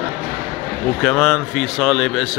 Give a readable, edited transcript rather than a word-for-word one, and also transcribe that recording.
وكمان في صالة باسم.